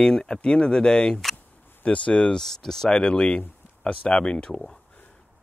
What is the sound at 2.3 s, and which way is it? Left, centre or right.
Speech, centre.